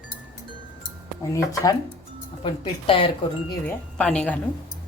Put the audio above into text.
आणि छान आपण पीठ तयार करून घेऊया पाणी घालून.